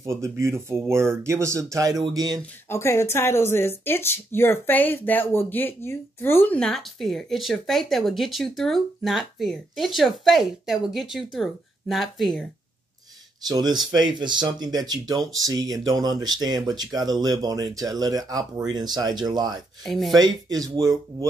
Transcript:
For the beautiful word. Give us a title again. Okay, the title is It's Your Faith That Will Get You Through, Not Fear. It's your faith that will get you through, not fear. It's your faith that will get you through, not fear. So this faith is something that you don't see and don't understand, but you got to live on it to let it operate inside your life. Amen. Faith is what